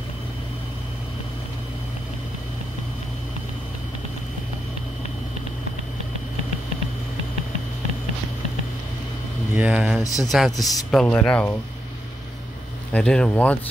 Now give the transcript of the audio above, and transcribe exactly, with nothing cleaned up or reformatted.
Yeah, since I have to spell it out, I didn't want